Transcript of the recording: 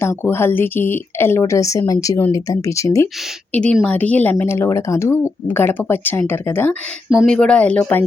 నాకు హల్దీకి ఎల్లో డ్రెస్సే మంచిగా ఉండిద్ది అనిపించింది. ఇది మరీ లెమన్ ఎల్లో కూడా కాదు, గడప పచ్చ అంటారు కదా. మమ్మీ కూడా ఎల్లో.